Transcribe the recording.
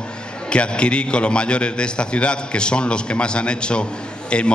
Que adquirí con los mayores de esta ciudad, que son los que más han hecho en